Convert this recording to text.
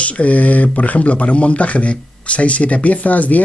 Por ejemplo, para un montaje de 6-7 piezas, 10.